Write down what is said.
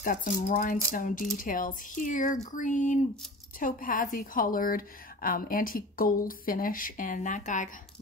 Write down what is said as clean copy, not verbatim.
Got some rhinestone details here, green, topazy colored, antique gold finish, and that guy